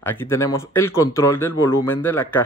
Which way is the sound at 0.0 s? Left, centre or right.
Centre.